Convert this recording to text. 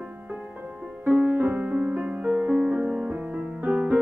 (no speech)